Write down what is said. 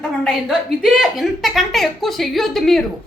ఉండయిందో ఇదే, ఇంతకంటే ఎక్కువ చెయ్యొద్దు మీరు.